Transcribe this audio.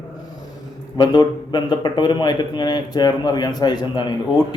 ബന്ധപ്പെട്ടവരുമായിട്ടൊക്കെ ഇങ്ങനെ ചേർന്നറിയാൻ സാധിച്ചെന്താണെങ്കിൽ OT.